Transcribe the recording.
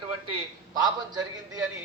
పాపం జరిగింది అని.